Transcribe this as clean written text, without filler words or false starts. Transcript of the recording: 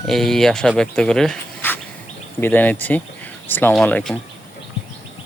এই আশা ব্যক্ত করে বিদায় নিচ্ছি। আসসালামু আলাইকুম।